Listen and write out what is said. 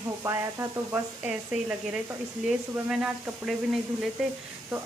हो पाया था, तो बस ऐसे ही लगे रहे। तो इसलिए सुबह मैंने आज कपड़े भी नहीं धुले थे। तो।